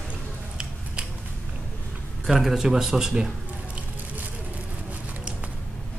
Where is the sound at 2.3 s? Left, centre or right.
Centre.